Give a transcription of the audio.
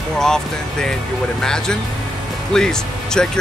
More often than you would imagine. Please check your